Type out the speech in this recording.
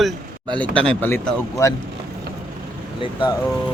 Balik ta ngay palit ta og kuan. Palit ta og.